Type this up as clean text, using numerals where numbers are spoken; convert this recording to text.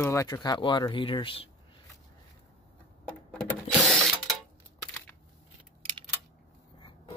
Electric hot water heaters.